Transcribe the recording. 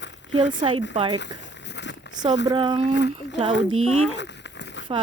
Hillside Park. Sobrang cloudy.